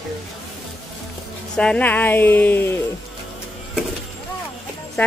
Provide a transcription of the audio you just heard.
Sana ay.